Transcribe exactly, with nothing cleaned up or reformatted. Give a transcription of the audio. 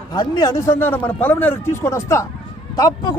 అన్ని అనుసంధానం మన పలమనేరుకు తీసుకొని వస్తా తప్పకుండా.